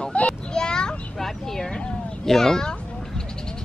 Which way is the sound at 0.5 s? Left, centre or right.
Left.